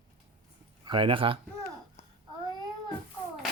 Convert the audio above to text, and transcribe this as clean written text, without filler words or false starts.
อะไรนะคะ เอาไว้มาก่อน